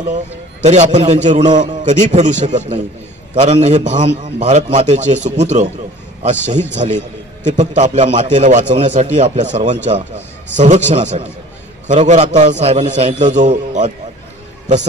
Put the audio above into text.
तरी आपण त्यांचे ऋण कधी फेडू शकत नाही, कारण हे भारत मातेचे सुपुत्र आज शहीद झाले, ते फक्त आपल्या मातेला वाचवण्यासाठी, आपल्या सर्वांच्या संरक्षणासाठी. खरोखर आता साहेबांनी सांगितलं, जो प्रसंग.